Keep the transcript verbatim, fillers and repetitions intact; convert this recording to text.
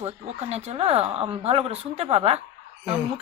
ওখানে চলো, আম, ভালো করে শুনতে পাবা। তখন।